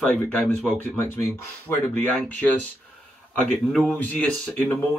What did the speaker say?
Favourite game as well because it makes me incredibly anxious. I get nauseous in the morning.